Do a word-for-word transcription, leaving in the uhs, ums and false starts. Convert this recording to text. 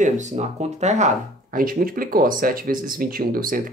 Senão a conta está errada. A gente multiplicou, ó, sete vezes vinte e um deu cento e